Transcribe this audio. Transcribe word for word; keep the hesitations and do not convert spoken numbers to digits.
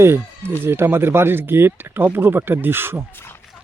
এই যে এটা আমাদের বাড়ির গেট, একটা অপরূপ একটা দৃশ্য।